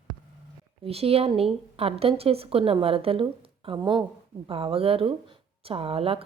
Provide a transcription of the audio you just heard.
విషయాన్ని అర్థం చేసుకున్న మరదలు, అమ్మో బావగారు చాలా.